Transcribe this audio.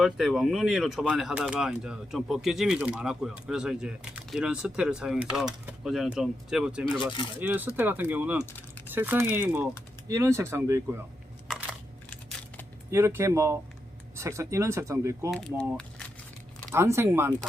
할 때 왕눈이로 초반에 하다가 이제 좀 벗겨짐이 좀 많았고요. 그래서 이제 이런 스테를 사용해서 어제는 좀 제법 재미를 봤습니다. 이런 스테 같은 경우는 색상이 뭐 이런 색상도 있고요. 이렇게 뭐 색상 이런 색상도 있고 뭐 단색만.